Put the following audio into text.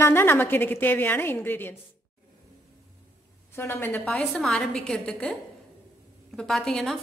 தான் நமக்கு இன்னைக்கு தேவையான இன்க்ரீடியன்ட்ஸ். ஸோ நம்ம இந்த பாயசம் ஆரம்பிக்கிறதுக்கு இப்போ பார்த்தீங்கன்னா